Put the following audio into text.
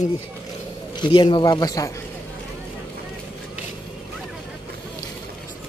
Hindi yan mababasa.